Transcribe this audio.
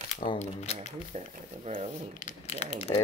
I don't know. Bro, he said, bro, I ain't.